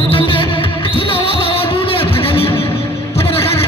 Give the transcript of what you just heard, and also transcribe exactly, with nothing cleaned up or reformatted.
Dambe suna watsawa duniya ta gani saboda.